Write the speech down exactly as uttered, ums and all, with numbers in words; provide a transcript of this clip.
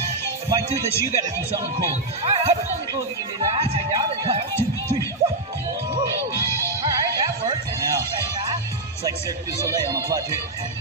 If I do this, you gotta do something cool. All right, I'll do something cool if you can do that. I doubt it, though. One, two, three, four. All right, that worked. I didn't expect that. It's like Cirque du Soleil on a budget.